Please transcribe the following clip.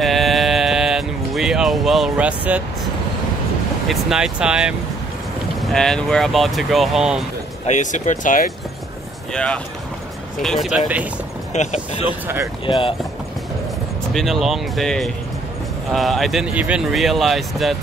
And we are well rested. It's nighttime and we're about to go home. Are you super tired? Yeah. Can you see my Super tired? face? So tired. Yeah. It's been a long day. I didn't even realize that.